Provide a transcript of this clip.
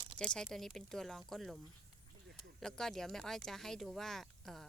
จะใช้ตัวนี้เป็นตัวรองก้นหลุม แล้วก็เดี๋ยวแม่อ้อยจะให้ดูว่า